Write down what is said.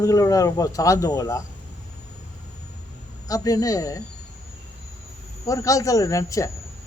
விட ரொம்ப தாழ்ந்தவங்களா அப்படின்னு ஒரு காலத்தில் நினச்சேன்.